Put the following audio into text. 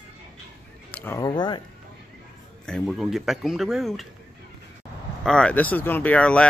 All right. And we're going to get back on the road. All right, this is going to be our last.